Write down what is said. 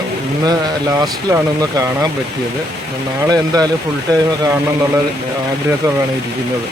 ഇന്ന് ലാസ്റ്റിലാണൊന്ന് കാണാൻ പറ്റിയത്. നാളെ എന്തായാലും ഫുൾ ടൈം കാണണം എന്നുള്ള ആഗ്രഹത്തോടാണ് ഇരിക്കുന്നത്.